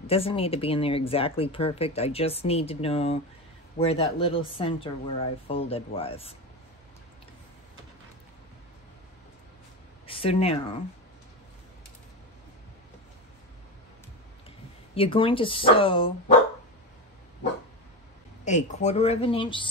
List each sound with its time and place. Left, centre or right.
0.0 s speech: centre
10.0 s speech: centre
15.0 s speech: centre
18.4 s a woman's voice: left